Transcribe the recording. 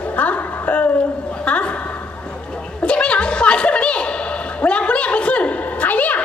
ฮะ เออ ฮะ มันจะไปไหนปล่อยขึ้นมานี่ เวลากูเรียกไม่ขึ้น ใครเรียก